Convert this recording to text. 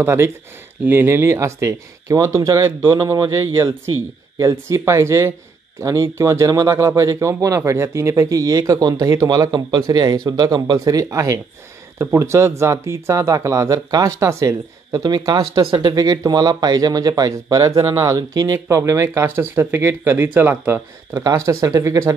तारीख लिहिलेली असते. किंवा तुमच्याकडे 2 नंबर म्हणजे LC पाहिजे आणि किंवा जन्मदाखला पाहिजे किंवा बोनाफाईड, ह्या तिन्हीपैकी एक कोणतंही तुम्हाला कंपल्सरी आहे, सुद्धा कंपल्सरी आहे. तर पुढचं जातीचा दाखला, जर कास्ट असेल तर तुम्ही कास्ट सर्टिफिकेट तुम्हाला पाहिजे म्हणजे पाहिजे. बऱ्याच जणांना आणखीन एक प्रॉब्लेम आहे, कास्ट सर्टिफिकेट कधीचं लागतं, तर कास्ट सर्टिफिकेटसाठी.